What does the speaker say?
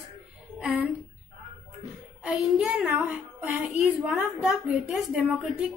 And India now is one of the greatest democratic.